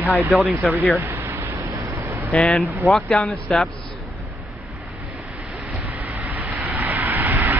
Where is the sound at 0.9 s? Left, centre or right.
Right.